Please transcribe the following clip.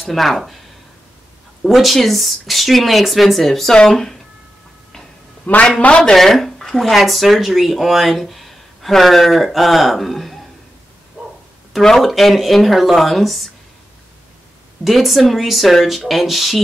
Them out, which is extremely expensive. So my mother, who had surgery on her throat and in her lungs, did some research, and she